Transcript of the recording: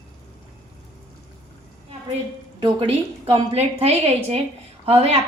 આપણી ઢોકળી કમ્પ્લીટ થઈ ગઈ છે. હવે.